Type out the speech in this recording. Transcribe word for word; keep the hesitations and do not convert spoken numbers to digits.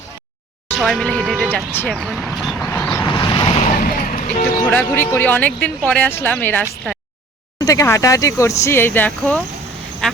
সবাই মিলে হেঁটে হেঁটে যাচ্ছি এখন, একটু ঘোরাঘুরি করি। অনেকদিন পরে আসলাম এই রাস্তায় থেকে হাঁটাহাঁটি করছি। এই দেখো।